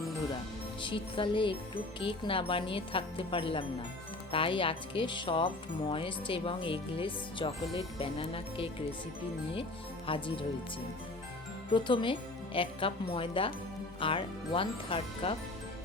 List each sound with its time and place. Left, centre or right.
0.8 s speech: left
10.1 s speech: left
11.7 s speech: centre